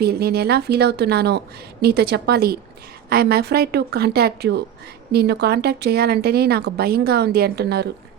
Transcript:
Feel, నేను ఎలా feel అవుతున్నానో నీతో చెప్పాలి. I'm afraid to contact you. నిన్ను కాంటాక్ట్ చేయాలంటేనే నాకు భయంగా ఉంది అంటున్నారు.